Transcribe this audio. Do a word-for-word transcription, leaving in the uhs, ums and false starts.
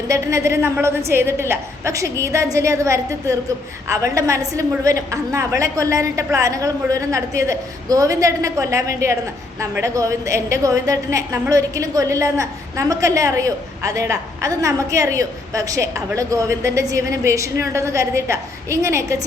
ഗോവിന്ദേട്ടനെതിരെ നമ്മളൊന്നും ചെയ്തിട്ടില്ല. പക്ഷെ ഗീതാഞ്ജലി അത് വരുത്തി തീർക്കും. അവളുടെ മനസ്സിൽ മുഴുവനും അന്ന് അവളെ കൊല്ലാനിട്ട പ്ലാനുകൾ മുഴുവനും നടത്തിയത് ഗോവിന്ദേട്ടനെ കൊല്ലാൻ വേണ്ടിയാണെന്ന്. നമ്മുടെ ഗോവിന്ദ എന്റെ ഗോവിന്ദേട്ടനെ നമ്മൾ ഒരിക്കലും കൊല്ലില്ല എന്ന് നമുക്കല്ലേ അറിയൂ. അതേടാ, അത് നമുക്കേ അറിയൂ. പക്ഷേ അവൾ ഗോവിന്ദന്റെ ജീവന് ഭീഷണിയുണ്ടെന്ന് കരുതിയിട്ടാ ഇങ്ങനെയൊക്കെ.